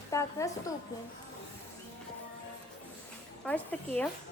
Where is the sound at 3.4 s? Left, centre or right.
Centre.